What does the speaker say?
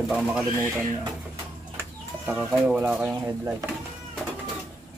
Baka makalimutan nyo. Saka kayo, wala kayong headlight.